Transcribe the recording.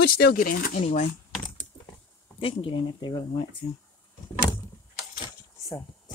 Which they'll get in anyway. They can get in if they really want to. So.